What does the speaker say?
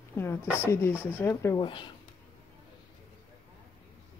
Yeah, the CDs is everywhere.